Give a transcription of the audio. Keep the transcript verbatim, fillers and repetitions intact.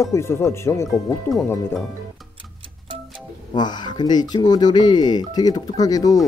잡고 있어서 지렁이가 못 도망갑니다. 와, 근데 이 친구들이 되게 독특하게도.